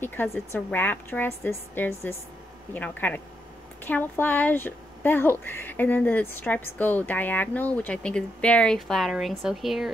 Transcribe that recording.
Because it's a wrap dress, there's this, you know, kind of camouflage belt, and then the stripes go diagonal, which I think is very flattering. So here